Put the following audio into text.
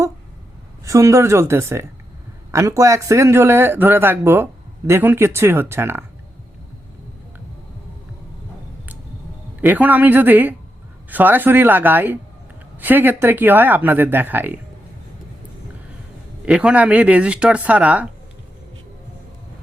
সুন্দর জ্বলতেছে। আমি কয়েক সেকেন্ড জ্বলে ধরে থাকবো, দেখুন কিচ্ছুই হচ্ছে না। এখন আমি যদি সরাসরি লাগাই সেক্ষেত্রে কি হয় আপনাদের দেখাই। এখন আমি রেজিস্টার ছাড়া।